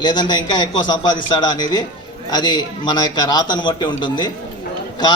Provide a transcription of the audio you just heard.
లేదంటే ఇంకా ఎక్కువ సంపాదిస్తాడా అనేది అది మన యొక్క రాతను బట్టి ఉంటుంది.